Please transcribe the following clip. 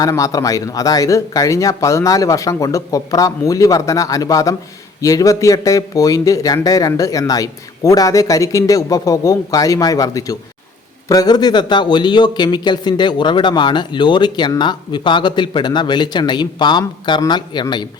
മാത്രമായിരുന്നു. അതായത് കഴിഞ്ഞ 14 വർഷം കൊണ്ട് കൊപ്ര മൂല്യവർധന അനുപാതം 78.22 എന്നായി. കൂടാതെ കരിക്കിന്റെ ഉപഭോഗവും കാര്യമായി വർദ്ധിച്ചു. പ്രകൃതിദത്ത ഒലിയോ കെമിക്കൽസിന്റെ ഉറവിടമാണ് ലോറിക് എണ്ണ വിഭാഗത്തിൽപ്പെടുന്ന വെളിച്ചെണ്ണയും പാം കെർണൽ എണ്ണയും.